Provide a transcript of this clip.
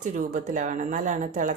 രൂപത്തിലാകണം. എന്നാലാണ്.